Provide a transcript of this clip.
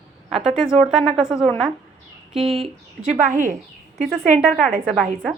आता ते जोडताना कसं जोडणार की जी बाही आहे तिचं सेंटर काढायचं बाहीचं.